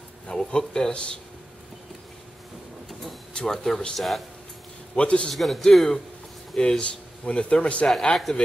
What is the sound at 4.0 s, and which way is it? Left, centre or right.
Speech, centre.